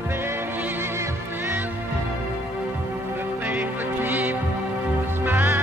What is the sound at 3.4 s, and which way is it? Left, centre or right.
Music, right.